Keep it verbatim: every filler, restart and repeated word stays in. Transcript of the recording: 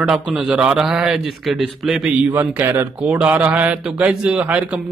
आपको नजर आ रहा है जिसके डिस्प्ले पे ई वन का एरर कोड आ रहा है। तो guys, higher company.